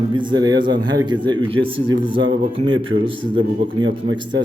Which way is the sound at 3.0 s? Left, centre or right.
Right.